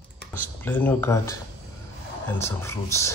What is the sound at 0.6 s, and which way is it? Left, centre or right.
Speech, centre.